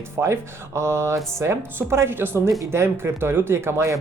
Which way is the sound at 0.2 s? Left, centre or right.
Right.